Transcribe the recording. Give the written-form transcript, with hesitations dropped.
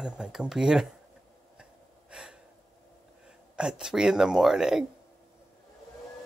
Of my computer at 3 in the morning.